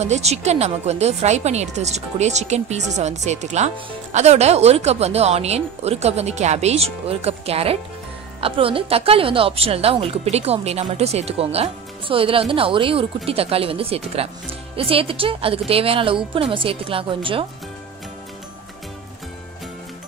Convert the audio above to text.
வந்து சிக்கன் நமக்கு வந்து ஃப்ரை பண்ணி எடுத்து வச்சிருக்கக்கூடிய சிக்கன் பீசஸை வந்து சேர்த்துக்கலாம். அதோட ஒரு கப் வந்து ஆனியன், ஒரு கப் வந்து கேபேஜ், ஒரு கப் கேரட், அப்புறம் வந்து தக்காளி வந்து ஆப்ஷனல் தான், உங்களுக்கு பிடிக்கும் அப்படின்னா மட்டும் சேர்த்துக்கோங்க. ஸோ இதில் வந்து நான் ஒரே ஒரு குட்டி தக்காளி வந்து சேர்த்துக்கிறேன். இது சேர்த்துட்டு அதுக்கு தேவையான அளவு உப்பு நம்ம சேர்த்துக்கலாம் கொஞ்சம்.